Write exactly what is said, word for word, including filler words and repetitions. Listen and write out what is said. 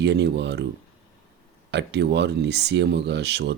వారు అట్టివారు నిశ్చయముగా శోధ.